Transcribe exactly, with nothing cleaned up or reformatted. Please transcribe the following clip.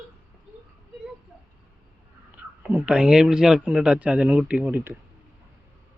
മുട്ടായി കൈ പിടിച്ച് നടക്കുന്നുണ്ട് അച്ചാച്ചനും കുട്ടിയും കൂടിയിട്ട്.